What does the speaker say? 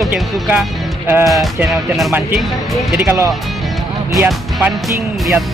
Yang suka channel-channel mancing. Jadi kalau lihat pancing, lihat.